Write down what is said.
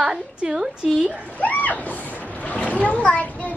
1, 2, 3.